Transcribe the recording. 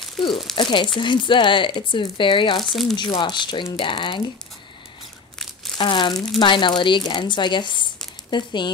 Ooh, okay, so it's a very awesome drawstring bag. My Melody again, so I guess the theme.